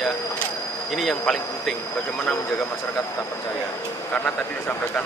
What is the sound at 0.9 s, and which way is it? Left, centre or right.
Speech, centre.